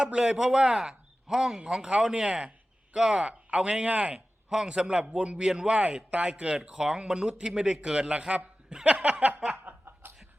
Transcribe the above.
เลยเพราะว่าห้องของเขาเนี่ยก็เอาง่ายๆ ห้องสำหรับวนเวียนว่ายตายเกิดของมนุษย์ที่ไม่ได้เกิดล่ะครับ